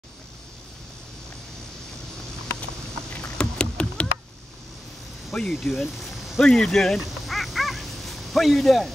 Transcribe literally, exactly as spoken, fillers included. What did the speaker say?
What are you doing? What are you doing? What are you doing?